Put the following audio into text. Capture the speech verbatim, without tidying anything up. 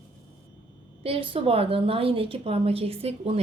Bir su bardağından yine iki parmak eksik un.